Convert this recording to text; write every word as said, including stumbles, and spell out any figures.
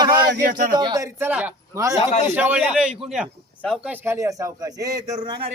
महाराज, या चला. जबाबदारी चला. महाराज, तिकडून शेवाळलेलं आहे, इकडून या. सावकाश खाली या, सावकाश. हे धरून आणा.